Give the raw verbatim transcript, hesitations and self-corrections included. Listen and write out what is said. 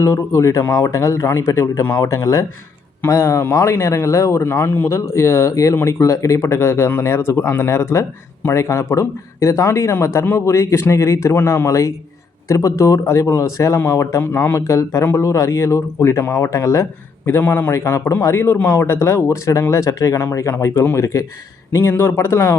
உள்ளிட்ட மாவட்டங்கள், ராணிப்பேட்டை உள்ளிட்ட மாவட்டங்களில் ம மாலை நேரங்களில் ஒரு நான்கு முதல் ஏழு மணிக்குள்ளே இடைப்பட்ட அந்த நேரத்துக்கு அந்த நேரத்தில் மழை காணப்படும். இதை தாண்டி நம்ம தருமபுரி, கிருஷ்ணகிரி, திருவண்ணாமலை, திருப்பத்தூர், அதே போல் சேலம் மாவட்டம், நாமக்கல், பெரம்பலூர், அரியலூர் உள்ளிட்ட மாவட்டங்களில் மிதமான மழை காணப்படும். அரியலூர் மாவட்டத்தில் ஒரு சில இடங்களில் சற்றே கனமழைக்கான வாய்ப்புகளும் இருக்குது. நீங்கள் இந்த ஒரு படத்தில்.